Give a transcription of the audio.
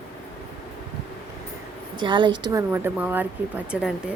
చాలా ఇష్టం అనమాట మా వారికి పచ్చడి అంటే.